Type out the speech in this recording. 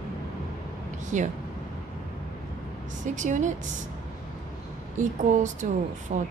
Here. 6 units equals to